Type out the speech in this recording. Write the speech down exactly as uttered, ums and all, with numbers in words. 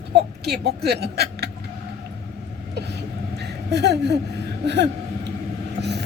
โอ้กีบบ่ขึ้น